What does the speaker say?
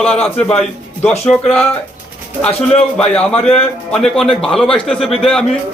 বলার আছে ভাই, দর্শকরা আসলেও ভাই আমারে অনেক অনেক ভালোবাসতেছে বিধে আমি।